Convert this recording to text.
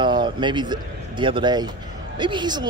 Maybe the other day, maybe he's a little.